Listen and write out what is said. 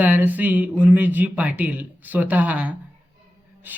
श्री उन्मेषजी पाटील स्वतः.